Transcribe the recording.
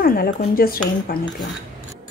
அதனால் கொஞ்சம் ஸ்ட்ரெயின் பண்ணிக்கலாம்.